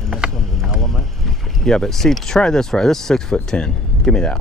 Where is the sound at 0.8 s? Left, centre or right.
Centre.